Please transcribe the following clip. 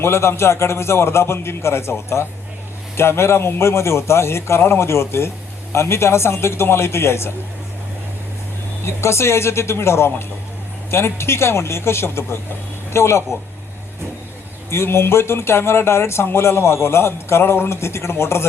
सांगोल्यात आमच्या अकॅडमीचा वर्धापन दिन करायचा होता. कॅमेरा मुंबईमध्ये होता, हे कराडमध्ये होते आणि मी त्यांना सांगतो की तुम्हाला इथे यायचं आहे. म्हणजे कसं यायचं ते तुम्ही ठरवा म्हटलं. त्याने ठीक आहे म्हटलं, एकच शब्द प्रयोग केला, ठेवला फोन. मुंबईतून कॅमेरा डायरेक्ट सांगोल्याला मागवला, कराडवरून ते तिकडे मोटर.